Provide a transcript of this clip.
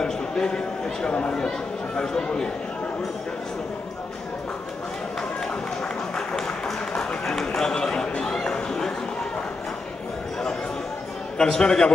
Αριστοτέλη και της Καλαμαριάς. Σας ευχαριστώ πολύ. Καλησπέρα και από